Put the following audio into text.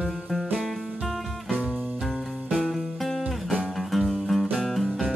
(no speech)